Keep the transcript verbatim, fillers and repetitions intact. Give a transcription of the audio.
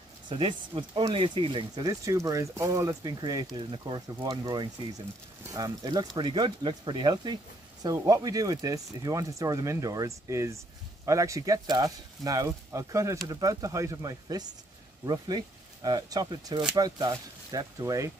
So this was only a seedling. So this tuber is all that's been created in the course of one growing season. Um, it looks pretty good, looks pretty healthy. So what we do with this, if you want to store them indoors, is I'll actually get that now. I'll cut it at about the height of my fist, roughly, uh, chop it to about that depth away.